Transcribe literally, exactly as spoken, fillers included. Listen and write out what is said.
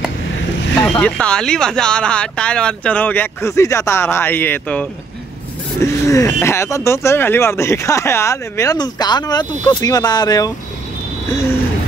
ये ताली बजा रहा है, टायर पंचर हो गया, खुशी जता रहा है ये तो। ऐसा दोस्त मैंने पहली बार देखा है यार। मेरा नुकसान हो रहा है, तुम खुशी मना रहे हो।